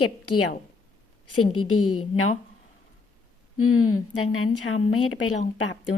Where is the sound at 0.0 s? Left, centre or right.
Left.